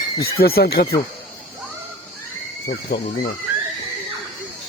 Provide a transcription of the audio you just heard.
İstiyorsan katıl. Çok tatlı değil mi?